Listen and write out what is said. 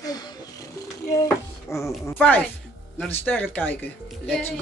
5. Naar de sterren kijken. Let's go.